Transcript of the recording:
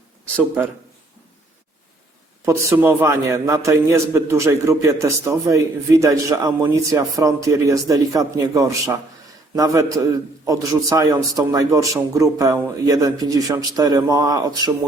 Super. Podsumowanie. Na tej niezbyt dużej grupie testowej widać, że amunicja Frontier jest delikatnie gorsza. Nawet odrzucając tą najgorszą grupę 1,54 MOA, otrzymuje.